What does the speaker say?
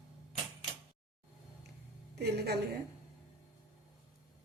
तेल घालूया.